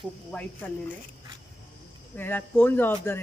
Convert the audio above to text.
खूप वाईट चाललेलं आहे. याला कोण जबाबदार आहे?